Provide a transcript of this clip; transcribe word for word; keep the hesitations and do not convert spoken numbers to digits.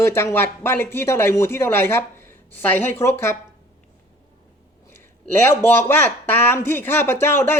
อจังหวัดบ้านเลขที่เท่าไหร่หมู่ที่เท่าไหร่ครับ ใส่ให้ครบครับ แล้วบอกว่าตามที่ข้าพเจ้าได้